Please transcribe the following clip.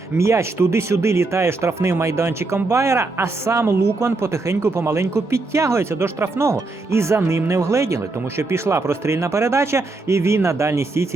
М'яч туди-сюди літає штрафним майданчиком Байера, а сам Лукман потихеньку-помаленьку підтягується до штрафного. І за ним не вгледіли, тому що пішла прострільна передача, і він на дальній стійці.